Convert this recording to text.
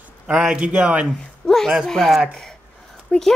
All right, keep going. Last pack. We can't.